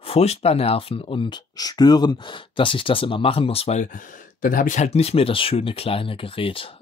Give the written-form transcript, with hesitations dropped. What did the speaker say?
furchtbar nerven und stören, dass ich das immer machen muss, weil dann habe ich halt nicht mehr das schöne kleine Gerät.